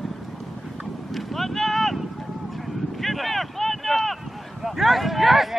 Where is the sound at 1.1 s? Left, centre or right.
Centre.